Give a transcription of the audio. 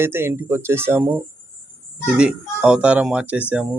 అయితే ఇంటికి వచ్చేసాము. ఇది అవతారం మార్చేసాము.